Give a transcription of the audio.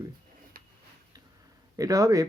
এটা হবে।